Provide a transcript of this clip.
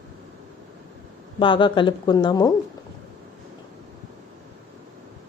బాగా కలుపుకుందాము.